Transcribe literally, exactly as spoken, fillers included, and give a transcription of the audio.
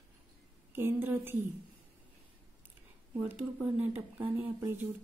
કેન્દ્રથી વર્તુળ પરના ટપકાને આપણે જોડતા.